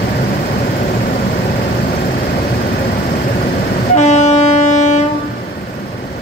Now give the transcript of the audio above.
(no speech)